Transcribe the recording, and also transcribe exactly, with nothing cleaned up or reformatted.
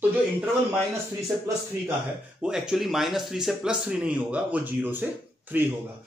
तो जो interval minus three से प्लस थ्री का है वो actually minus three से प्लस थ्री नहीं होगा, वो जीरो से थ्री होगा।